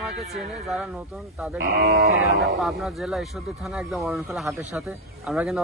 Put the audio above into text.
আমাকে চেনে, যারা নতুন তাদের ঠিকানাটা পাবনা জেলা ঈশ্বরদী থানা, একদম অরণখোলা হাটের সাথে। আমরা কিন্তু।